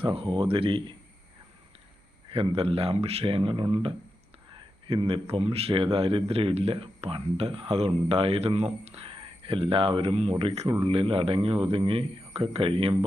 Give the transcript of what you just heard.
സഹോദരി, എന്തെല്ലാം വിഷയങ്ങളുണ്ട്. ഇന്നിപ്പം വിഷയദാരിദ്ര്യമില്ല, പണ്ട് അതുണ്ടായിരുന്നു. എല്ലാവരും മുറിക്കുള്ളിൽ അടങ്ങി ഒതുങ്ങി ഒക്കെ കഴിയുമ്പം.